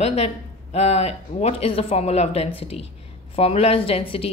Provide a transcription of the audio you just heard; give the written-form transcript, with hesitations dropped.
That what is the formula of density? Formula is density.